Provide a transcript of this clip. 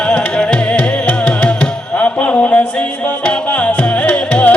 જડેલા, આપણું નસીબ બાબા સાહેબ.